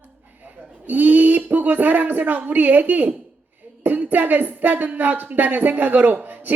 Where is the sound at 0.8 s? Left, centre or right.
Right.